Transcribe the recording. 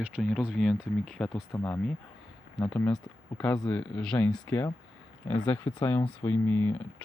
Jeszcze nierozwiniętymi kwiatostanami. Natomiast okazy żeńskie zachwycają swoimi